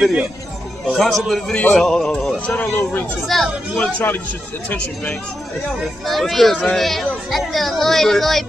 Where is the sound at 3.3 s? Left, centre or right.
Centre.